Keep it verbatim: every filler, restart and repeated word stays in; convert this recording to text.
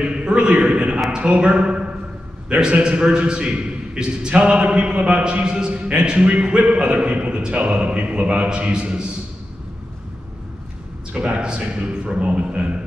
Earlier in October. Their sense of urgency is to tell other people about Jesus and to equip other people to tell other people about Jesus. Let's go back to Saint Luke for a moment then.